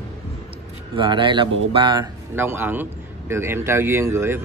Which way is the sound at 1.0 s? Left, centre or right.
Centre.